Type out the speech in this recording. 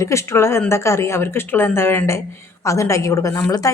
അവർക്ക് ഇഷ്ടമുള്ള എന്താ കറി, അവർക്ക് ഇഷ്ടമുള്ള എന്താ വേണ്ടത്, അതുണ്ടാക്കി കൊടുക്കുക. നമ്മൾ.